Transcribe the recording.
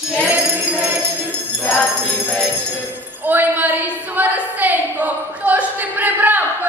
Щедрий вечір, святий вечір. Ой, Марисю, Марисенько, хто ж ти прибрав?